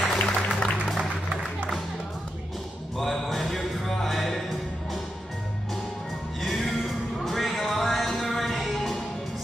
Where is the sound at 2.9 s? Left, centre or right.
Centre.